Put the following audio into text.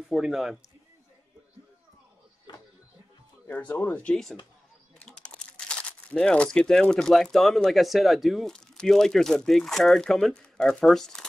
49. Arizona's Jason. Now, let's get down with the Black Diamond. Like I said, I do feel like there's a big card coming. Our first